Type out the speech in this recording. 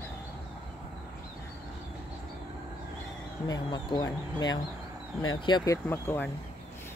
แมวมากวนแมวเขี้ยวเพชรมากวน